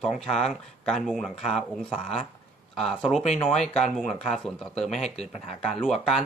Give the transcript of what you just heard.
ท้องช้าง การมุงหลังคาองศา slope น้อยๆการมุงหลังคาส่วนต่อเติมไม่ให้เกิดปัญหาการรั่วการ